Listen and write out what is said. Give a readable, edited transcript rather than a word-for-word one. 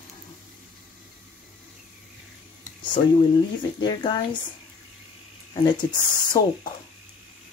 So you will leave it there, guys, and let it soak.